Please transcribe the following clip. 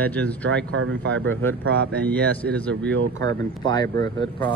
Legendz dry carbon fiber hood prop, and yes, it is a real carbon fiber hood prop.